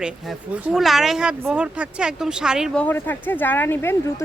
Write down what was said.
হ্যাঁ, ফুল ফুল 2.5 হাত বহর থাকছে, একদম শাড়ির বহরে থাকছে। যারা নেবেন দ্রুত।